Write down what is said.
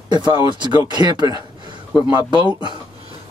If I was to go camping with my boat.